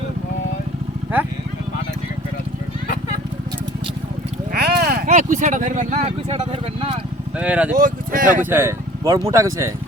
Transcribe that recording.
হ্যাঁ হ্যাঁ, কুচাটা ধরবেন না, কুচাটা ধরবেন না। এই রাজীব, কুছে বড় মোটা কুছে।